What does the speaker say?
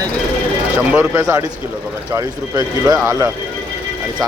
100 रुपयाचा 2.5 किलो. बघा, 40 रुपये किलो आहे आलं आणि.